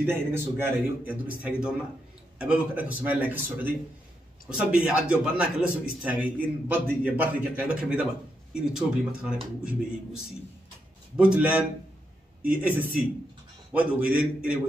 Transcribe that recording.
Jiidaha inaga soo gaarayo ayaan dul istaagi doonaa. Abaabulka dhanka Somaliland ka socday, Muuse Biixi Cabdi oo banaanka la soo istaagay in baddi iyo bariga qeybo kamidaba in Etoobiya mataqaana uu u hibeeyey, uu siiyey. Puntland iyo SSC waad ogeydeen inay.